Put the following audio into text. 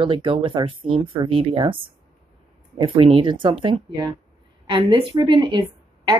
Really go with our theme for VBS if we needed something. Yeah. And this ribbon is